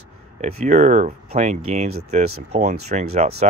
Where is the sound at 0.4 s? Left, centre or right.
Right.